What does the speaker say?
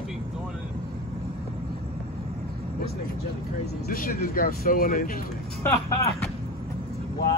This nigga Jelly crazy. This shit just got so uninteresting. Wow.